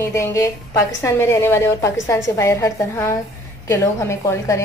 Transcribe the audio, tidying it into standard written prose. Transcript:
नहीं देंगे। पाकिस्तान में रहने वाले और पाकिस्तान से बाहर हर तरह के लोग हमें कॉल करें।